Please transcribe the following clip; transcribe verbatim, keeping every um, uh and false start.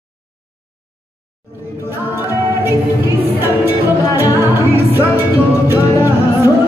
Izango gara.